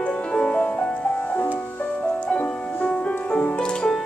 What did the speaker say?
(no speech)